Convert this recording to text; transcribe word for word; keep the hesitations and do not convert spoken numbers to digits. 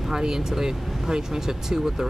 Potty until they potty train to two or three.